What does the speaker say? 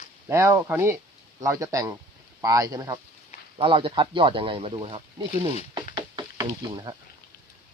แล้วคราวนี้เราจะแต่งปลายใช่ไหมครับ แล้วเราจะคัดยอดยังไงมาดูนะครับ นี่คือหนึ่งกิ่งนะฮะ